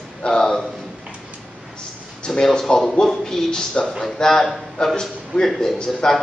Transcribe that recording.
Tomatoes called a wolf peach, stuff like that. Just weird things. In fact,